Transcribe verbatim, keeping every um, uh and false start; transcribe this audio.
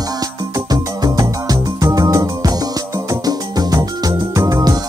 (no speech)